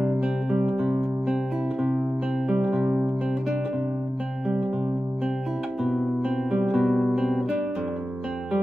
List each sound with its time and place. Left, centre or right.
0.5 s music: centre
2.4 s music: centre
5.8 s music: centre
6.2 s music: centre
6.8 s music: centre
7.2 s guitar: centre